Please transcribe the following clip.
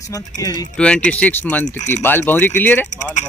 Month की है जी। 26 month की। बाल भौरी क्लियर है?